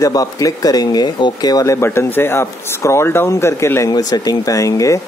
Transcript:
जब आप क्लिक करेंगे ओके वाले बटन से, आप स्क्रॉल डाउन करके लैंग्वेज सेटिंग पे आएंगे।